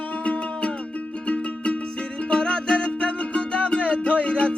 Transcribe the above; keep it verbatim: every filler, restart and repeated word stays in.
শ্রীপরাদের প্রেম গুদামে ধইরা।